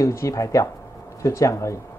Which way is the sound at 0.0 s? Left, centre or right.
Left.